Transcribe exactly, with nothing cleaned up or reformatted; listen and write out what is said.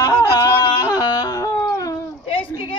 इसकी।